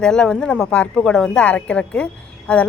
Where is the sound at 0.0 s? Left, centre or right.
Centre.